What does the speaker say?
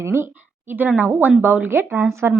ಇದನ್ನು ನಾವು ಒಂದು ಬೌಲ್ಗೆ ಟ್ರಾನ್ಸ್ಫರ್.